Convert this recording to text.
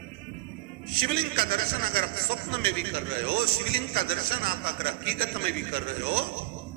शिवलिंग का दर्शन अगर आप स्वप्न में भी कर रहे हो, शिवलिंग का दर्शन आप अगर हकीकत में भी कर रहे हो,